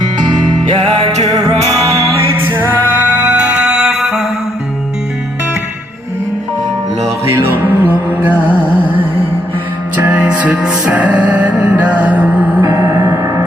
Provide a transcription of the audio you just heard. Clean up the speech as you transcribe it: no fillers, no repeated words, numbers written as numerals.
อยากจะร้องให้เธอฟัง หลอกให้หลงงมงาย ใจสุดแสนดำ